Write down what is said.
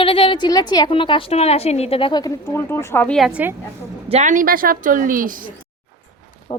জোরে জোরে চিল্লাচ্ছি, এখনো কাস্টমার আসেনি। তো দেখো এখানে টুল টুল সবই আছে, যা নিবা সব 40।